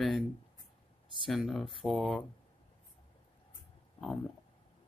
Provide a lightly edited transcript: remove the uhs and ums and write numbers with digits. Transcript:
Center for.